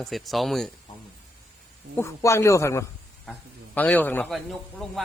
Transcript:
เสร็จ 2 มื้อ 2 มื้อ อู้ วางเร็วคักเนาะ ฮะ วางเร็วคักเนาะ เอาก็ยกลงว